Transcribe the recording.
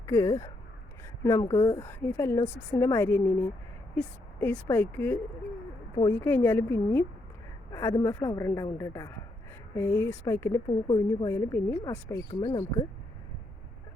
നമുക്ക് ഈ ഫെലനോപ്സിസിന്റെ മാതിരി തന്നെയാണ്. ഈ സ്പൈക്ക് പോയി കഴിഞ്ഞാലും പിന്നെയും അതുമ്മേ ഫ്ലവർ ഉണ്ടാവുന്നുണ്ട് കേട്ടോ. ഈ സ്പൈക്കിന്റെ പൂ കൊഴിഞ്ഞു പോയാലും പിന്നെയും ആ സ്പൈക്കുമ്പോൾ നമുക്ക്.